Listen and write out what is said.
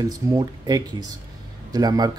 El Smurf X de la marca.